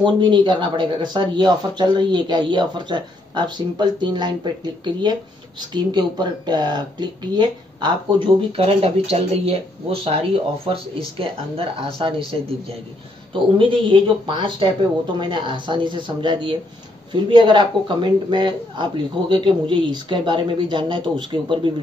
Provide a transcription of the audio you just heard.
Phone भी नहीं करना पड़ेगा कि सर ये ऑफर चल रही है क्या, ये ऑफर चल। आप सिंपल 3 लाइन पर क्लिक करिए, स्कीम के ऊपर क्लिक कीजिए, आपको जो भी करंट अभी चल रही है वो सारी ऑफर्स इसके अंदर आसानी से दिख जाएगी। तो उम्मीद है ये जो 5 स्टेप है वो तो मैंने आसानी से समझा दिए। फिर भी अगर आपको कमेंट में आप लिखोगे कि मुझे इसके बारे में भी जानना है तो उसके ऊपर भी।